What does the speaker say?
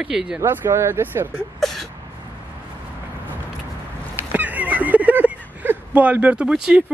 Ok, gen. Las că aia e desert. Bă, Alberto, bă, ce ai